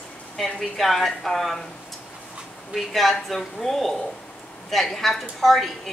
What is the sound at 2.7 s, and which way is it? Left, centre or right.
A woman's voice, centre.